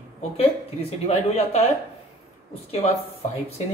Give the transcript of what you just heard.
Okay, 3 से divide हो जाता है। उसके बाद 5 से।